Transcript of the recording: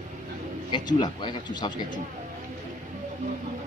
Keju lah, pokoknya keju, saus keju.